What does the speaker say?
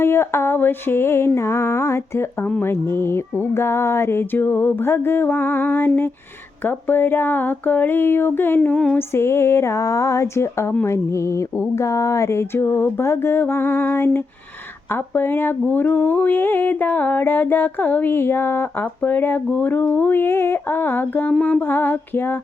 આવશે નાથ, અમને ઉગારજો ભગવાન. કપરા કળિયુગનું સેરાજ, અમને ઉગારજો ભગવાન. આપણા ગુરુએ દાડા દાખવ્યા, આપણા ગુરુએ આગમ ભાખ્યા.